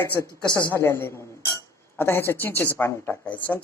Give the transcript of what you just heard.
की कसं झालेलं आहे म्हणून. आता ह्याच्यात चिंचेचं पाणी टाकायचं.